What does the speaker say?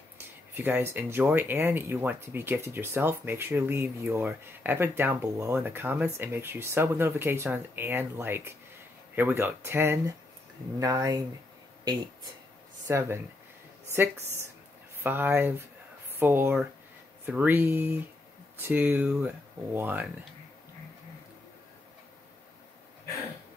If you guys enjoy and you want to be gifted yourself, make sure you leave your epic down below in the comments and make sure you sub with notifications and like. Here we go. 10, 9, 8, 7, 6, 5, 4, 3, 2, 1.